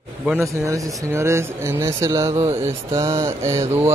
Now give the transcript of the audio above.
Bueno, señores y señores, en ese lado está Eduardo.